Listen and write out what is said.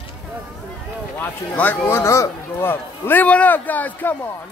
Watching Light one up. Go up. Leave one up, guys. Come on.